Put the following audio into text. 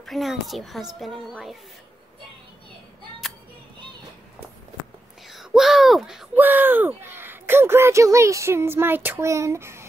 Pronounce you husband and wife. Whoa! Whoa! Congratulations, my twin!